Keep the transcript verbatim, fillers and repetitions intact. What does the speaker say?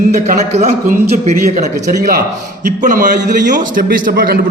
இந்த கணக்கு தான் கொஞ்சம் பெரிய கணக்கு, சரிங்களா? இப்போ நம்ம இதுலேயும் ஸ்டெப் பை ஸ்டெப்பாக கண்டுபிடிச்சி.